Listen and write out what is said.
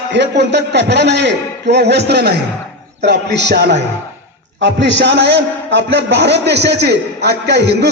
हे कोणता कपडा नाही किंवा वस्त्र नाही, तर आपली शान आहे. आपली शान आहे आपल्या भारत देशाची, अख्ख्या हिंदू.